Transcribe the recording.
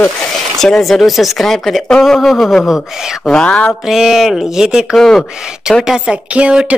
Channel जरूर subscribe कर दे। ओहो वाह फ्रेंड, ये देखो छोटा सा क्यूट।